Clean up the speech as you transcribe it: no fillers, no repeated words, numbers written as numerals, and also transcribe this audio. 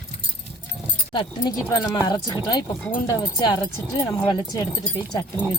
சட்னிக்கு இப்போ நம்ம அரைச்சிக்கிட்டோம். இப்போ பூண்டை வச்சு அரைச்சிட்டு நம்ம வலிச்சு எடுத்துகிட்டு போய் சட்னி.